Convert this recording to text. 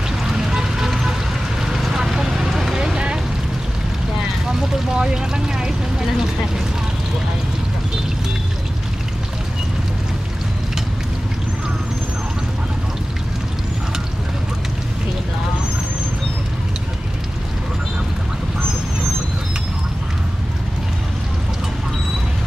ចា មកមុខរបរយើងហ្នឹងហើយ ហ្នឹងហើយ។ ក្រៀមល្អ។